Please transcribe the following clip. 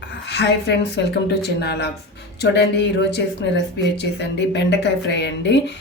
Hi friends, welcome to Chinna vlogs. చూడండి, ఈరోజు చేసుకునే రెసిపీ వచ్చేసండి బెండకాయ ఫ్రై అండి.